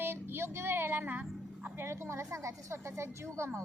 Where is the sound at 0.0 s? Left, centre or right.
Right.